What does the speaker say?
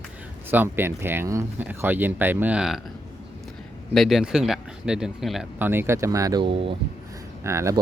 ซ่อมเปลี่ยนแผงคอยล์เย็นไปเมื่อ ได้เดือนครึ่งแล้วได้เดือนครึ่งแล้ว ตอนนี้ก็จะมาดู ระบบ